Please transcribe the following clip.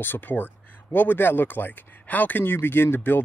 Support. What would that look like? How can you begin to build